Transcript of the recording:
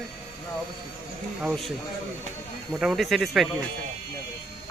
অবশ্যই মোটামুটি স্যাটিসফাইড কিনা।